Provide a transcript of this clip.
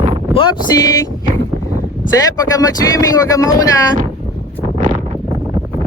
Oopsie! Sep, pagka mag-swimming, huwag ka mauna.